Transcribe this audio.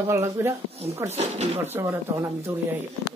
পাল্লা করে ফোন করছে পরে তখন আমি দৌড়ে।